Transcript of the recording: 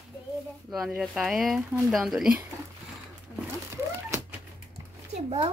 Luana já tá andando ali. Que bom.